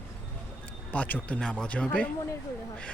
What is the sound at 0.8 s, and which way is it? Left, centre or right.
Speech, left.